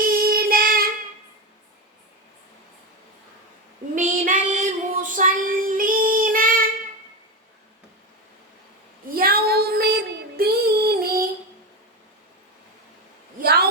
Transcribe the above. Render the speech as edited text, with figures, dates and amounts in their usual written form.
மினல் முஸல்லீன யௌமித்தீனி.